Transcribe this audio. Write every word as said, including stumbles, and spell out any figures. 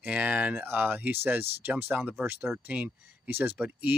And uh, he says, jumps down to verse thirteen. He says, but